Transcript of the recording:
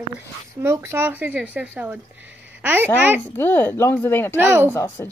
Smoked sausage and chef salad. Sounds good. As long as it ain't Italian sausage.